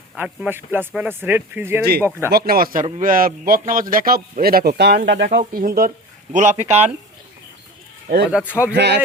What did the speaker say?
8 মাস plus minus red Friesian বকনা। বকনা বাচ্চা, বকনা বাচ্চা দেখাও, এ দেখো কানটা দেখাও কি সুন্দর গোলাপি কান। অর্থাৎ সব জায়গায়।